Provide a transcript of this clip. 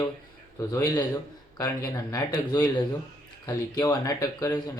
તો જોઈ લેજો, કારણ કે એના નાટક જોઈ લેજો, ખાલી કેવા નાટક કરે છે ને.